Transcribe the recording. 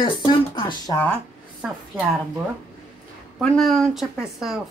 Lăsăm așa să fiarbă până începe să